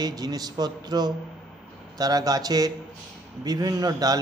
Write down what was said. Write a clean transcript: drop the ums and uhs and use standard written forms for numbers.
জিনিসপত্র তারা গাছের বিভিন্ন ডাল।